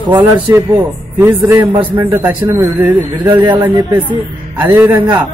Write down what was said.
Scholarship fee reimbursement తక్షణమే విడుదల చేయాలని చెప్పేసి, అదేవిధంగా.